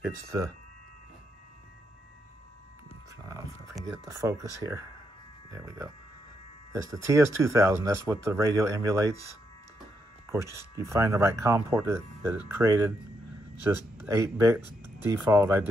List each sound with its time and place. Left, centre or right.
0.0 s speech: centre
4.0 s speech: centre
10.8 s speech: centre
14.0 s speech: centre
14.6 s speech: right
15.0 s speech: centre